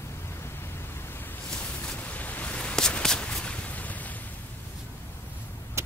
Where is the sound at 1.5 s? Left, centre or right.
Centre.